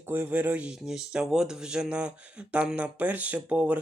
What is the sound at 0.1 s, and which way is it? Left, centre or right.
Speech, right.